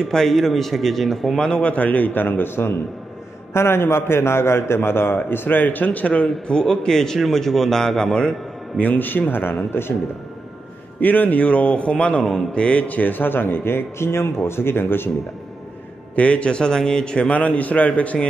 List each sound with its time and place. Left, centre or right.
0.0 s a man's voice: centre
1.6 s a man's voice: left
3.5 s a man's voice: left
5.9 s a man's voice: left
6.4 s speech: centre
8.7 s a man's voice: left
11.0 s a man's voice: left
12.6 s speech: left
16.2 s a man's voice: left
17.3 s a man's voice: left